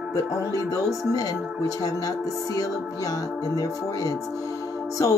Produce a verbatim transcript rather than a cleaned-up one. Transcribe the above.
but only those men which have not the seal of Yah in their foreheads. So.